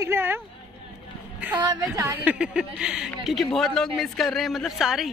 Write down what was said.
देखने आया हो? हाँ मैं जा रही हूँ क्योंकि बहुत लोग मिस कर रहे हैं, मतलब सारे।